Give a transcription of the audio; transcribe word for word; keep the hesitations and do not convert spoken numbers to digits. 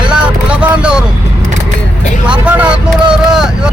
ಎಲ್ಲ ಕುಲಬಾಂಧವರು, ಈ ಪಾಪಣ್ಣ ಹತ್ನೂರವರು. ಇವತ್ತು.